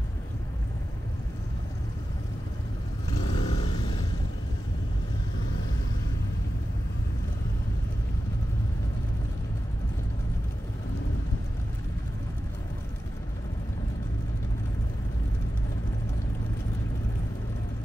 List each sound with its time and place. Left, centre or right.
3.1 s vehicle: centre